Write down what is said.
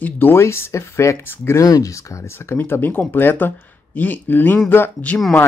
E dois effects grandes, cara. Essa Kami tá bem completa e linda demais.